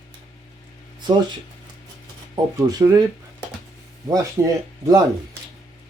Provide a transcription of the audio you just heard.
Coś oprócz ryb właśnie dla nich.